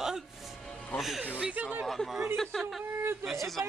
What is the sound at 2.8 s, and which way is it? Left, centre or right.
Speech, right.